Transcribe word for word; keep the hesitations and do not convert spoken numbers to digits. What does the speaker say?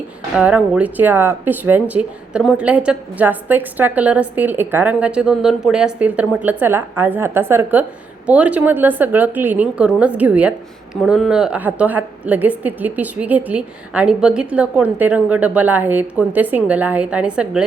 रांगोळीच्या पिशव्यांची. तर म्हटलं ह्याच्यात जास्त एक्स्ट्रा कलर असतील, एका रंगाचे दोन दोन पुढे असतील, तर म्हटलं चला आज हातासारखं पोर्चमधलं सगळं क्लिनिंग करूनच घेऊयात. म्हणून हातोहात लगेच तिथली पिशवी घेतली आणि बघितलं कोणते रंग डबल आहेत, कोणते सिंगल आहेत आणि सगळे.